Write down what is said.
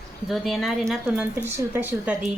जो देणार आहे ना तो नंतर शिवता शिवता देईल.